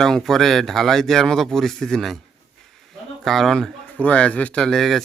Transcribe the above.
উপরে ঢালাই দেওয়ার মতো পরিস্থিতি নাই, কারণ পুরো অ্যাসবেস্টার লেগে গেছে।